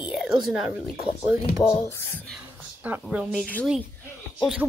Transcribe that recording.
Yeah, those are not really quality balls. Not real major league. Old school.